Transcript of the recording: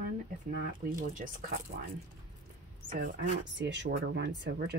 If not, we will just cut one. So I don't see a shorter one, so we're just